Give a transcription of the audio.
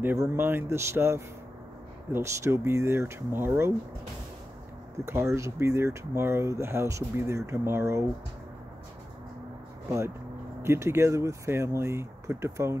Never mind the stuff. It'll still be there tomorrow. The cars will be there tomorrow. The house will be there tomorrow. But get together with family, put the phone